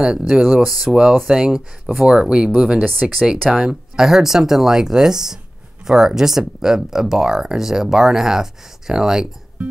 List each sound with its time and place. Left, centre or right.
0.0 s speech: centre
2.8 s speech: right
3.2 s speech: centre